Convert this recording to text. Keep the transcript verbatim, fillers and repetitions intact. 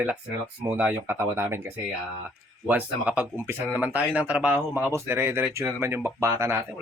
Relax, relax muna yung katawan namin kasi ah, once na makapag-umpisa na naman tayo ng trabaho, mga boss, dire-diretso na naman yung bakbakan natin.